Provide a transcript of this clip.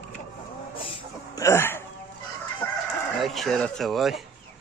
Vay kerata vay.